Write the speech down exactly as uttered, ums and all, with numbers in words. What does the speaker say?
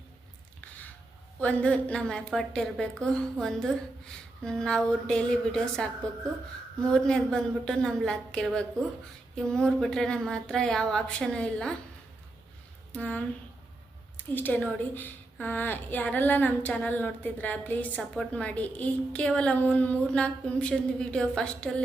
ಒಂದು ನಮ್ಮ ಎಫರ್ಟ್ ಇರಬೇಕು, ಒಂದು ನಾವು ಡೈಲಿ ವಿಡಿಯೋಸ್ ಹಾಕಬೇಕು, ಮೂರನೇದು ಬಂದ್ಬಿಟ್ಟು ನಮ್ಮ ಲಕ್ ಇರಬೇಕು. ಈ ಮೂರು ಬಿಟ್ಟರೆ ನಮ್ಮ ಹತ್ರ ಯಾವ ಆಪ್ಷನೂ ಇಲ್ಲ. ಇಷ್ಟೇ ನೋಡಿ. ಯಾರೆಲ್ಲ ನಮ್ಮ ಚಾನಲ್ ನೋಡ್ತಿದ್ರ, ಪ್ಲೀಸ್ ಸಪೋರ್ಟ್ ಮಾಡಿ. ಈ ಕೇವಲ ಒಂದು ಮೂರು ನಾಲ್ಕು ನಿಮಿಷದ ವೀಡಿಯೋ ಫಸ್ಟಲ್ಲಿ.